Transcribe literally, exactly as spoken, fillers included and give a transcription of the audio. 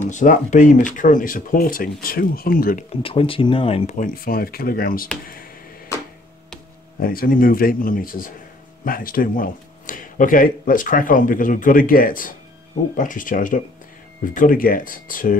So that beam is currently supporting two hundred and twenty-nine point five kilograms, and it's only moved eight millimeters. Man, it's doing well. Okay, let's crack on because we've got to get, oh, battery's charged up. We've got to get to